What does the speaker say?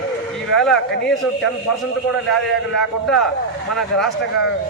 ఈవేళ కనీసం 10% కూడా లేకుండా మన రాష్ట్ర.